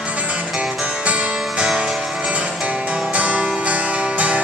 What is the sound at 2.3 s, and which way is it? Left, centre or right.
Music, right.